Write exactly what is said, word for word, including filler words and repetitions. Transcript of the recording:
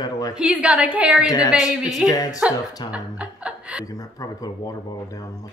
Like He's gotta carry the baby. It's dad stuff time. You can probably put a water bottle down.